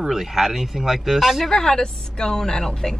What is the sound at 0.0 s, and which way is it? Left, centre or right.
Speech, centre.